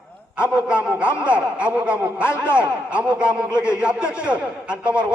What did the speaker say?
अमुक अमुक आमदार, अमुक अमुक खासदार, अमुक अमुक लगे अध्यक्ष आणि तमार।